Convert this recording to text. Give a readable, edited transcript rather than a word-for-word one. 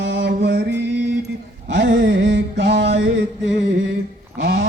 वरी ऐकायते.